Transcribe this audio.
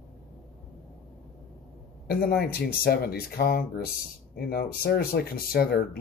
In the 1970s, Congress, seriously considered